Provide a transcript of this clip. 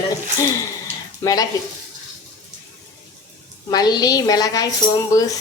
மிளகு, மல்லி, மிளகாய், சோம்பு.